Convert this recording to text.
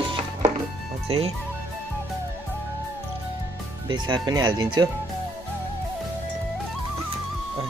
म चाहिँ बेसार पनि हालिदिन्छु।